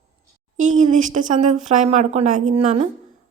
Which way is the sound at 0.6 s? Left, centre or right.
Right.